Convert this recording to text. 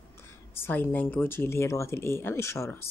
Sign language اللي هي لغة الايه؟ الإشارة.